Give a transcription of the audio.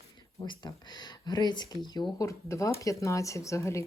Ось так. Грецький йогурт 2,15 взагалі.